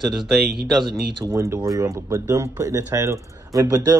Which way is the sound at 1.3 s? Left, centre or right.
Right.